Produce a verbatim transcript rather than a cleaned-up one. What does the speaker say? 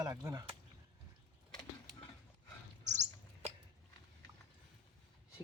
লাগবে না।